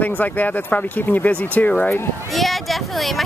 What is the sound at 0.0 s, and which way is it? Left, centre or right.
Speech, left.